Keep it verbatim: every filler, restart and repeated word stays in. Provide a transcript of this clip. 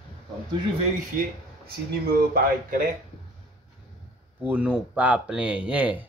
Fò m toujou verifye si nimewo parèt klè pou nou pa plenyen.